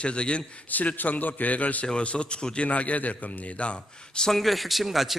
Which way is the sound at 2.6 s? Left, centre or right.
Left.